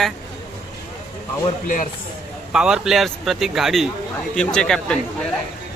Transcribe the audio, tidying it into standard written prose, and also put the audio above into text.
Power players. Power players Pratik Ghadi, टीमचे captain.